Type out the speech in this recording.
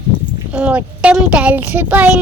మొత్తం తడిసిపోయింది.